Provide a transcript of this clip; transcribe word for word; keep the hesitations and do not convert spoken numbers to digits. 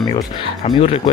Amigos, amigos, recuerden.